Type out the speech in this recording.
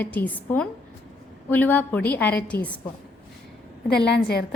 Teaspoon, ഉലുവാപ്പൊടി അര teaspoon. ഇതെല്ലാം ചേർത്ത്.